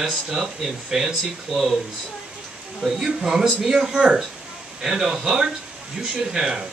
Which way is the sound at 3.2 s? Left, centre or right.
Centre.